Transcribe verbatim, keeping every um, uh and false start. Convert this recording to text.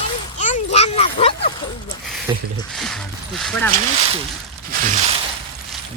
એમ ધ્યાનમાં ભડકો થઈ ગયો. પડામ નાખી.